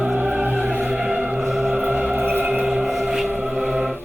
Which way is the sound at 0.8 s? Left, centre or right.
Centre.